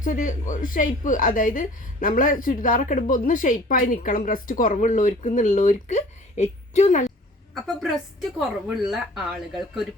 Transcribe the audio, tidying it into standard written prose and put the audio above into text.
ഒരു ഷേപ്പ്, അതായത് നമ്മളെ ചുരിദാറൊക്കെ ഇടുമ്പോൾ ഒന്ന് ഷേപ്പായി നിൽക്കണം ബ്രസ്റ്റ് കുറവുള്ളവർക്ക് എന്നുള്ളവർക്ക് ഏറ്റവും നല്ല. അപ്പോൾ ബ്രസ്റ്റ് കുറവുള്ള ആളുകൾക്ക് ഒരു